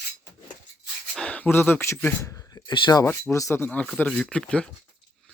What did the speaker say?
Burada da küçük bir eşya var. Burası zaten arka tarafı yüklüktü.